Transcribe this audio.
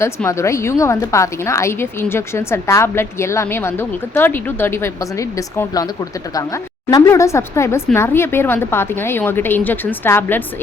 மதுரை. இவங்க வந்து பார்த்தீங்கன்னா IVF injections and tablet எல்லாமே வந்து உங்களுக்கு 30 to 35% டிஸ்கவுண்ட்டில் வந்து கொடுத்துட்ருக்காங்க. நம்மளோட சப்ஸ்கிரைபர்ஸ் நிறைய பேர் வந்து பார்த்தீங்கன்னா இவங்ககிட்ட இன்ஜெக்ஷன்ஸ், டேப்லெட்ஸ்.